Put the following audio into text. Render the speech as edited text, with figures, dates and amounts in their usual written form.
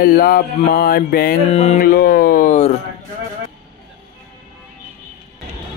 Love my Bangalore.